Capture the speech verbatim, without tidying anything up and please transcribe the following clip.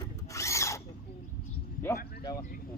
เดี๋ยว